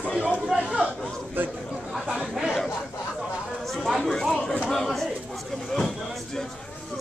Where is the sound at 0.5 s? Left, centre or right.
Centre.